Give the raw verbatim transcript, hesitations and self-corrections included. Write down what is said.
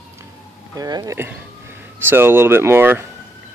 All right, so a little bit more.